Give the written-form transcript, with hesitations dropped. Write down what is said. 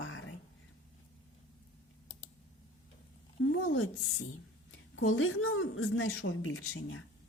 Молодці! Коли гном знайшов більченя?